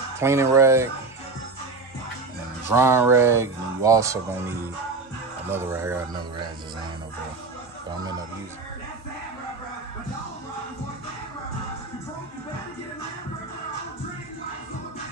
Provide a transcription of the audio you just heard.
Cleaning rag, and then a drying rag, and you also gonna need another rag. I got another rag just laying over there that I'm end up using.